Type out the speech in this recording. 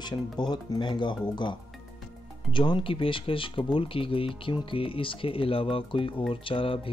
बहुत महंगा होगा। जॉन की पेशकश कबूल की गई क्योंकि इसके अलावा कोई और चारा भी।